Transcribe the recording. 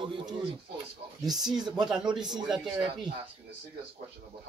The Caesar, but I know the Caesar therapy. Asking a serious question about.